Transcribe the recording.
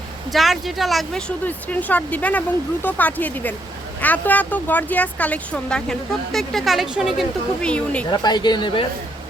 যার যেটা লাগবে শুধু স্ক্রিনশট দিবেন এবং দ্রুত পাঠিয়ে দিবেন। এত এত গর্জিয়াস কালেকশন দেখেন, প্রত্যেকটা কালেকশনই কিন্তু খুবই ইউনিক। যারা পাইকারি নেবেন।